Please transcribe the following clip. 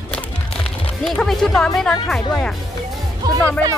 นี่เขามีชุดนอนไม่นอนขายด้วยอ่ะ ชุดนอนไม่นอน